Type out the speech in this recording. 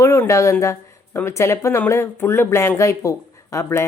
ഉണ്ടാകുക എന്താ, നമ്മൾ ചിലപ്പോൾ നമ്മൾ ഫുള്ള് ബ്ലാങ്കായി പോവും. ആ.